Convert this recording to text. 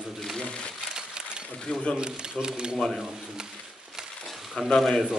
감사드리고요. 어떻게 보셨는지 저도 궁금하네요. 아무튼 간담회에서.